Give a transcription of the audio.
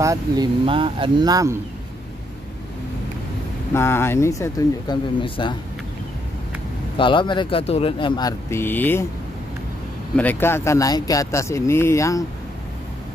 4, 5, 6. Nah, ini saya tunjukkan pemirsa. Kalau mereka turun MRT, mereka akan naik ke atas ini yang.